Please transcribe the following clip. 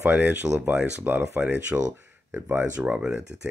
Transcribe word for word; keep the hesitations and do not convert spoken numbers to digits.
Financial advice. I'm not a financial advisor. I'm an entertainer.